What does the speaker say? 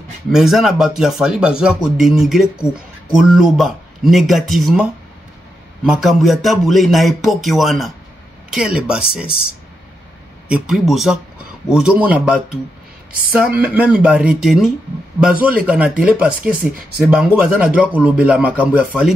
Mais eza na bato ya Fally bazoya kodénigrer, koloba négativement makambo ya Tabu Ley na époque wana. Quelle bassesse! Et puis bozomona bato sans même baretenir, bazoleka na télé parce que c'est bango baza na droit kolobela makambo ya Fally.